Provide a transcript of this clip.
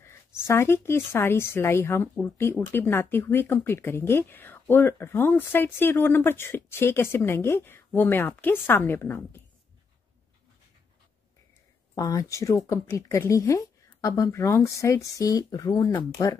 सारी की सारी सिलाई हम उल्टी उल्टी बनाते हुए कंप्लीट करेंगे और रॉन्ग साइड से रो नंबर 6 कैसे बनाएंगे वो मैं आपके सामने बनाऊंगी। 5 रो कंप्लीट कर ली है। अब हम रॉन्ग साइड से रो नंबर